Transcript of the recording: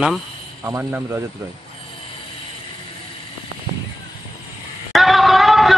নাম? আমার নাম রজত রয়।